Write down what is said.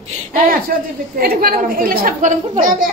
হ্যাঁ, সবজি একটু গরম, এগুলো সব গরম করবো।